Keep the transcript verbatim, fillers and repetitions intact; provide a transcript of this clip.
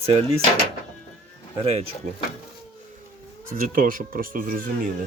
Спеціалісти гречку. Це для того, щоб просто зрозуміли.